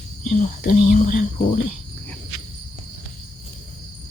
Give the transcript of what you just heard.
เห็นบ่ตัวนี้ยังบ่ทันพูเลย